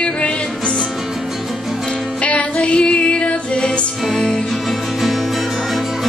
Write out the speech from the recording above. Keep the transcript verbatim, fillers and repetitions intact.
And the heat of this fire.